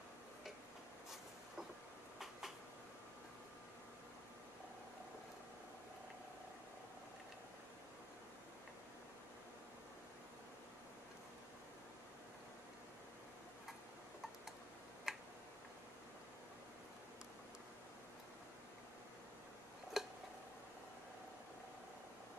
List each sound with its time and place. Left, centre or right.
15.1 s finger snapping: centre
19.9 s tick-tock: centre